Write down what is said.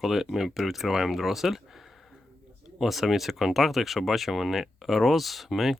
Коли ми привідкриваємо дросель, ось самі ці контакти, якщо бачимо, вони розмикаються.